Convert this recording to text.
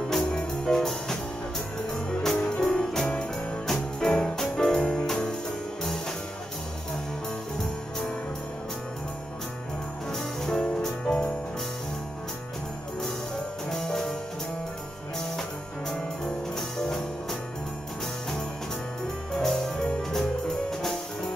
(no speech)